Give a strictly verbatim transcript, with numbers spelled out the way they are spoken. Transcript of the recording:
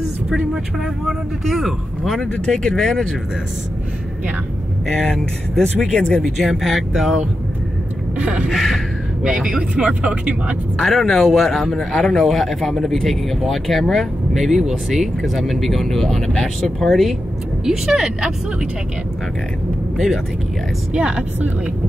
This is pretty much what I wanted to do. I wanted to take advantage of this. Yeah. And this weekend's gonna be jam-packed though. Maybe with more Pokemon. I don't know what I'm gonna, I don't know if I'm gonna be taking a vlog camera. Maybe we'll see, because I'm gonna be going to a, on a bachelor party. You should absolutely take it. Okay. Maybe I'll take you guys. Yeah, absolutely.